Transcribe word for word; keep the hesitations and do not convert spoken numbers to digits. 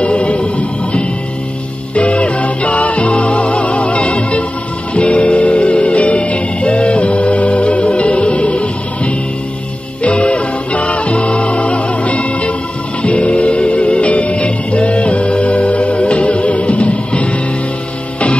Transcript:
Beat of my heart. Beat of my heart.